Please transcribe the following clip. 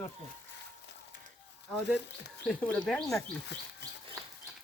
আমাদের ওটা ব্যাংক নাকি?